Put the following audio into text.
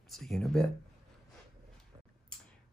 See you in a bit.